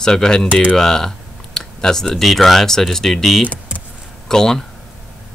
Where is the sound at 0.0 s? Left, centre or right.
Centre.